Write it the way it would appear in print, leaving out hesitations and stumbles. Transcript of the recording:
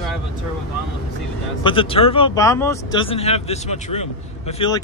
Drive a Turbo Vamos and see what that's But the Turbo Vamos doesn't have this much room. I feel like